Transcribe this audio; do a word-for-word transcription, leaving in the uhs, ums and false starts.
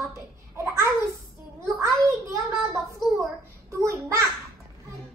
And I was lying down on the floor doing math.